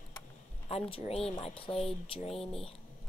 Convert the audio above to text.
I'm Dream. I played Dreamy.